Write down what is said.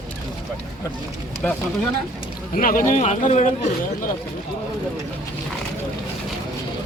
అన్న, కొంచెం అందరు వెడల్పు. అందరూ.